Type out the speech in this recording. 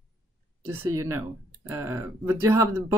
Just so you know. But you have the